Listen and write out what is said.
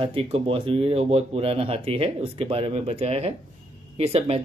हाथी को बहुत, वो बहुत पुराना हाथी है, उसके बारे में बताया है। ये सब।